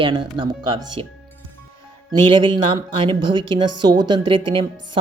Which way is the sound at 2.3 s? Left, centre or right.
Centre.